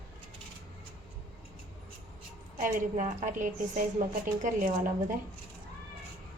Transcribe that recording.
આવી રીતના આટલી એટલી સાઇઝમાં કટિંગ કરી લેવાના બધા.